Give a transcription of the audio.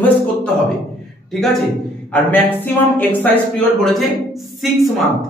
Invest করতে হবে, ঠিক আছে? আর maximum exercise period বলেছে 6 মান্থ।